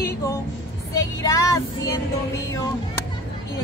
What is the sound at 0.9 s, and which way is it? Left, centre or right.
Child singing, centre.